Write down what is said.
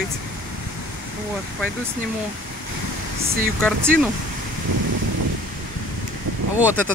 Вот, пойду сниму сию картину. Вот этот.